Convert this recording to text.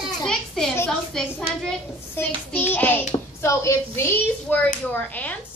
6 tens, so 668. So if these were your answers,